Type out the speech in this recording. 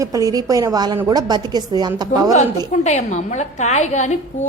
ఇరిగిపోయిన వాళ్ళని కూడా బతికిస్తుంది, అంత పవర్ ఉంది. అతుక్కుంటాయమ్మా. మళ్ళీ కాయ కానీ.